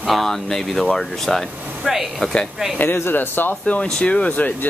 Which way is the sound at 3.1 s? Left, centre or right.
Left.